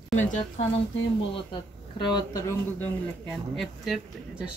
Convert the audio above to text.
Мен жатканым кыйын болуп атат. Кроваттар өңгүл дөңгүл экен. Эптеп.